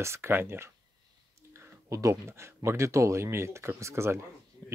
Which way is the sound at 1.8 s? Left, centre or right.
Right.